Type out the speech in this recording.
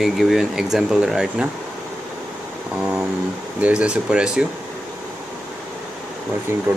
Give you an example right now. There's a SuperSU working.